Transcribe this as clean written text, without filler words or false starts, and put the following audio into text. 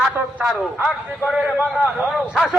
নাটক ছাড়ো। আরজি করের মাথা ধরো। শাসক।